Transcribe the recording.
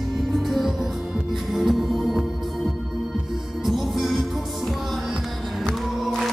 Le cœur et rien d'autre, pourvu qu'on soit l'un à l'autre.